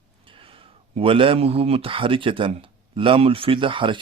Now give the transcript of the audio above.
Ve lamuhu müteharriketen. Lamul fiil de hareket.